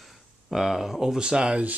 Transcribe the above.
Oversized.